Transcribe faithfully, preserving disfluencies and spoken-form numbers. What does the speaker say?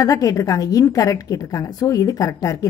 தான் கேட்டிருக்காங்க, இன்கரெக்ட் கேட்டிருக்காங்க. ஸோ இது கரெக்டாக இருக்குது.